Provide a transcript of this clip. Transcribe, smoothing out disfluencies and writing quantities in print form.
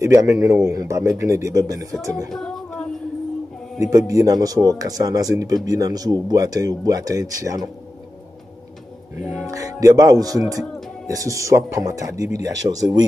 Ebi a mennwene wo ho ba, mɛdwene deɛ ɛbɛ benefit me ho. Nipa bie n'ano so ɔkasa anaasɛ nipa bie n'ano so ɔbu atɛn kyia no. Deɛ ɛbaa wo so nti, yɛsusu apam ataadeɛ bi de ahyɛ wo sɛ wei.